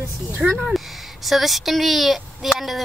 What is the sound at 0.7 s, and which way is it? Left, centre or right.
Speech, centre.